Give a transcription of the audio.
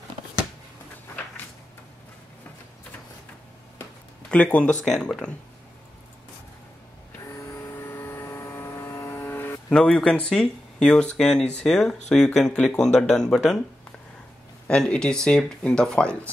Click on the scan button. Now you can see your scan is here, so you can click on the done button and it is saved in the files.